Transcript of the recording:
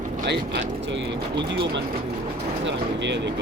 아니, 저기 오디오 만드는 회사랑 얘기해야 될 것.